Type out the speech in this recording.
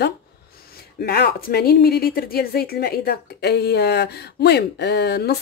مع 80 مليلتر ديال زيت المائدة، اي المهم نص.